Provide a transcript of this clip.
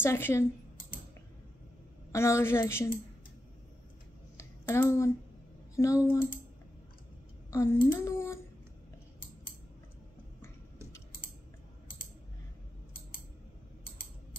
Section, another section, another one, another one, another one.